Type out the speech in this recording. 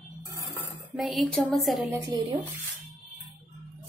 मैं 1 चम्मच सेरेलैक ले रही हूँ।